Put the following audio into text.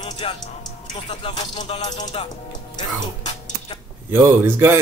Mondial. Je constate l'avancement dans l'agenda. Yo, this guy.